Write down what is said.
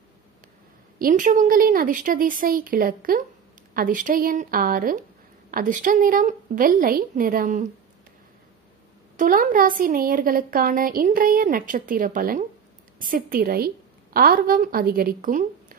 இன்று உங்களின் அதிர்ஷ்ட திசை கிழக்கு. அதிர்ஷ்ட எண் 6. அதிர்ஷ்ட நிறம் வெள்ளை நிறம். துலாம் ராசி நேயர்களுக்கான இன்றைய நட்சத்திர பலன். சித்திரை, ஆர்வம் அதிகரிக்கும்.